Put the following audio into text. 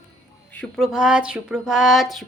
সুপ্রভাত সুপ্রভাত।